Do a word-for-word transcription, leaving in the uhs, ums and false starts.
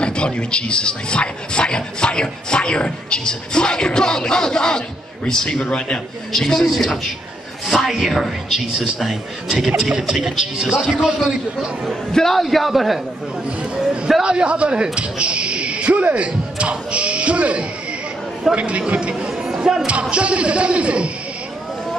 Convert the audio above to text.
Upon you in Jesus' name. Fire, fire, fire, fire. Jesus, fire. Holy Ghost. Receive it right now. Jesus' touch. Fire in Jesus' name. Take it, take it, take it. Jesus' touch. बाकी को नीचे। जलाल यहाँ पर है, जलाल यहाँ पर है। छू ले, छू ले। Quickly, quickly. जल्दी से, जल्दी से।